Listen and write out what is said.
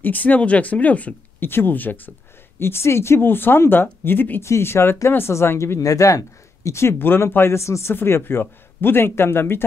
X'i ne bulacaksın biliyor musun? 2 bulacaksın. X'i 2 bulsan da gidip 2'yi işaretleme sazan gibi. Neden? 2 buranın paydasını 0 yapıyor. Bu denklemden bir